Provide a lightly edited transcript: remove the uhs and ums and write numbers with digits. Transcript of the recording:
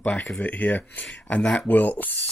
Back of it here, and that will